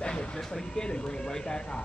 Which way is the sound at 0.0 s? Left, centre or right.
Left.